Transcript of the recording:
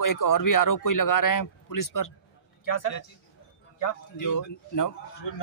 एक और भी आरोप कोई लगा रहे हैं पुलिस पर। क्या सर? क्या जो?